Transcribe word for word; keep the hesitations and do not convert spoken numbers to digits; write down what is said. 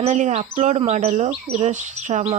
ಚಾನಲಿಗೆ upload ಮಾಡಲು ಇರೋ ಶ್ರಮ.